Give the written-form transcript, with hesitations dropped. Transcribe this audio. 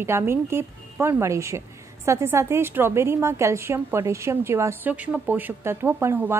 Vitamin કે પણ મળે છે. સાથે સાથે સ્ટ્રોબેરીમાં કેલ્શિયમ, પોટેશિયમ જેવા સૂક્ષ્મ પોષક તત્વો પણ હોવા.